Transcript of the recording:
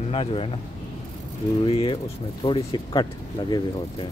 जो है ना ज़रूरी है, उसमें थोड़ी सी कट लगे हुए होते हैं।